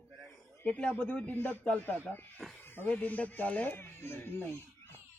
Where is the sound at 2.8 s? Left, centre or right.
Left.